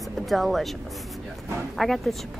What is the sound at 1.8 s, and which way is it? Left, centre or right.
Speech, centre.